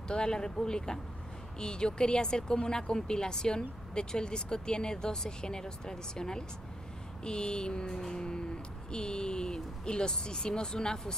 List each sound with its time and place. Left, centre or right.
0.1 s speech: left
7.2 s a sound: left
7.9 s speech: centre